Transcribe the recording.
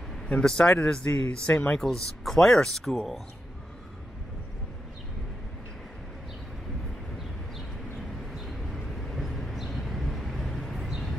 And beside it is the St. Michael's Choir School.